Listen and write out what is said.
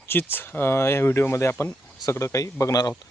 या व्हिडिओमध्ये आपण सगळं काही बघणार आहोत.